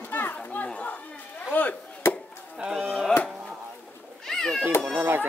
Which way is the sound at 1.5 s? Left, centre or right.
Left.